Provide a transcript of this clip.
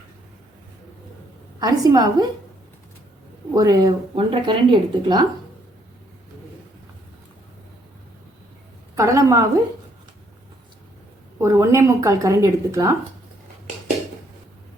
அரிசி மாவு ஒரு 1.5 கரண்டி எடுத்துக்கலாம். கடலை மாவு ஒரு 1.75 கரண்டி எடுத்துக்கலாம்.